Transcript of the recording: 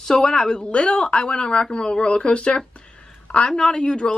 So when I was little, I went on Rock and Roll Rollercoaster. I'm not a huge roller